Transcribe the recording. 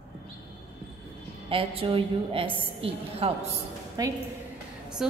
HOUSE, house, right? So